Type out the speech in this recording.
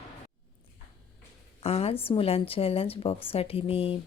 आज मुलांच्या लंच बॉक्ससाठी मी.